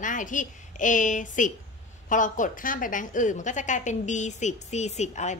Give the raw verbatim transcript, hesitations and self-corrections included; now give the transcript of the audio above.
หน้าอยู่ที่ เอ สิบ พอเรากดข้ามไปแบงก์อื่น มันก็จะกลายเป็น บี สิบ ซี สิบ อะไร